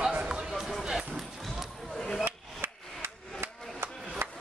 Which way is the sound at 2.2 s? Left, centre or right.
Right.